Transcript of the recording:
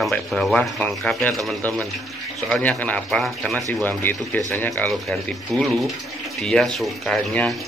Sampai bawah lengkap ya teman-teman. Soalnya kenapa? Karena si Wambi itu biasanya kalau ganti bulu dia sukanya